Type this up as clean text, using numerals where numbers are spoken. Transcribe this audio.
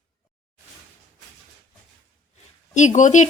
ಈ ಗೋಧಿ.